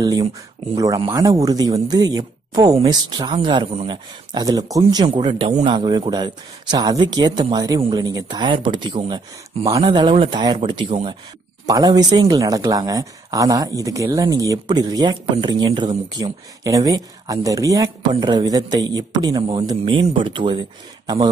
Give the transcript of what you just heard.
உங்களோட மன உறுதி வந்து எப்பவுமே ஸ்ட்ராங்கா இருக்கணுங்க. அதுல கொஞ்சம் கூட டவுன் ஆகவே கூடாது. ஸோ அதுக்கேற்ற மாதிரி உங்களை நீங்க தயார்படுத்திக்கோங்க, மனதளவுல தயார்படுத்திக்கோங்க. பல விஷயங்கள் நடக்கலாங்க, ஆனா இதுக்கெல்லாம் நீங்க எப்படி ரியாக்ட் பண்றீங்கன்றது முக்கியம். எனவே அந்த ரியாக்ட் பண்ற விதத்தை எப்படி நம்ம வந்து மேம்படுத்துவது, நம்ம.